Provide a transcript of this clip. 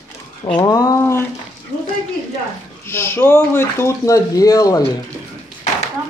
Ой, Ну зайди, глянь. Что вы тут наделали? Там.